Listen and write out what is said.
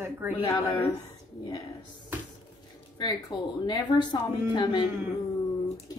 Gradient letters. Yes. Very cool. Never saw me coming. Ooh.